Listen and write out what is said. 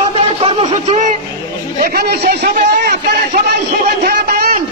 কর্মসূচি এখানে শেষ হবে। আপনারা সবাই স্লোগান ছাড়া।